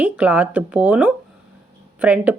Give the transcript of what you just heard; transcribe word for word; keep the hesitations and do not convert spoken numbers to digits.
Cloth phone front.